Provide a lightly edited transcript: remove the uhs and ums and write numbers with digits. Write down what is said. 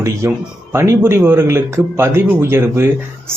முடியும். பணிபுரிபவர்களுக்கு பதவி உயர்வு.